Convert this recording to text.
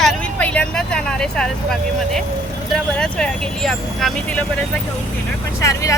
शार्विल पहिल्यांदाच जाणार आहे सारसबागेमध्ये. रुद्रा बऱ्याच वेळा गेली, आम्ही तिला बऱ्याचदा घेऊन गेलो, पण शार्विल.